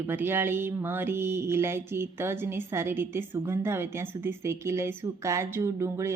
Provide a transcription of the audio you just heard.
વરિયાળી, મરી, ઇલાયચી, તજની સારી રીતે સુગંધ આવે ત્યાં સુધી શેકી લઈશું. કાજુ, ડુંગળી.